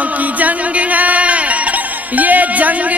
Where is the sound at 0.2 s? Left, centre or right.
Right.